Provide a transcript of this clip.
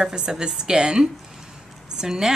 Surface of his skin. So now